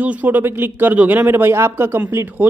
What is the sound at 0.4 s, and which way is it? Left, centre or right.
Speech, right.